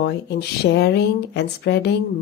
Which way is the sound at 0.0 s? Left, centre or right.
Left.